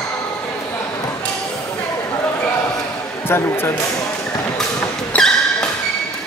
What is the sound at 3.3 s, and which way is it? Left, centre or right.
Speech, left.